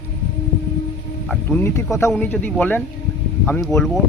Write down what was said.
আর দুর্নীতির কথা উনি যদি বলেন, আমি বলবো।